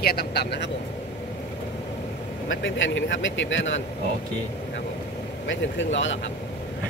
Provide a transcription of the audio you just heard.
กียร์ต่ำๆนะครับผม มันเป็นแผ่นหินครับไม่ติดแน่นอน โอเค ครับผมไม่ถึงครึ่งล้อหรอกครับ